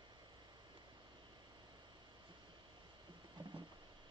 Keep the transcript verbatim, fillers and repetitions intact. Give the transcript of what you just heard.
(no speech)